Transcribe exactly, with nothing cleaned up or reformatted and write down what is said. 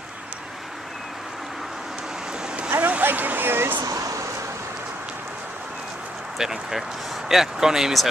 I don't like your viewers. They don't care. Yeah, going to Amy's house.